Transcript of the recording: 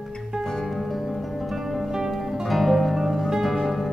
(no speech)